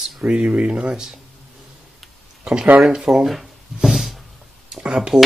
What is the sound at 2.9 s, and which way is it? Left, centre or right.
Speech, centre.